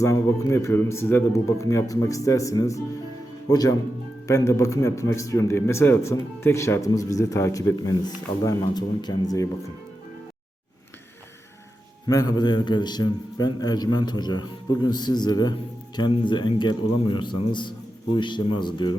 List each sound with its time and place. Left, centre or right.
0.0 s a man's voice: centre
12.0 s a man's voice: centre